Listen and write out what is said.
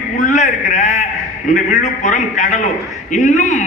உள்ள இருக்கிற இந்த விழுப்புரம், கடலூர், இன்னும்.